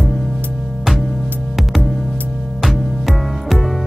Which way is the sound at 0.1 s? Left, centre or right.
Centre.